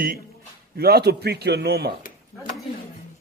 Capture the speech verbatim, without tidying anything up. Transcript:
You have to pick your number.